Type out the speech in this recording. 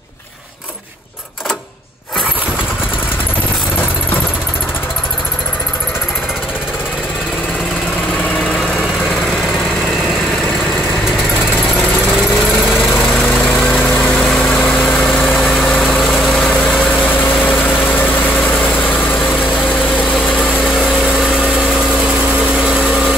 (no speech)